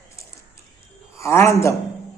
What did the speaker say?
ஆனந்தம்.